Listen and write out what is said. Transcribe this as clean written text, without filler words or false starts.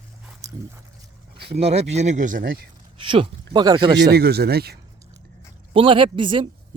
Şunlar hep yeni gözenek. Şu. Bak arkadaşlar. Şu yeni gözenek. Bunlar hep bizim.